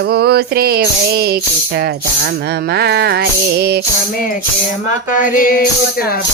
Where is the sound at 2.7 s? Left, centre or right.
Right.